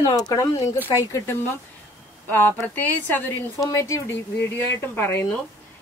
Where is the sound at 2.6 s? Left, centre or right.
Left.